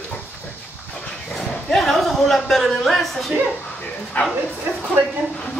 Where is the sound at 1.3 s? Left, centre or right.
Centre.